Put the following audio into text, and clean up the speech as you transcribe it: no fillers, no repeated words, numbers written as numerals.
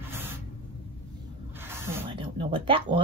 Well, I don't know what that was.